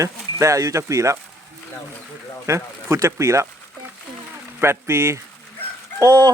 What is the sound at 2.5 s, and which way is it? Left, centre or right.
Speech, right.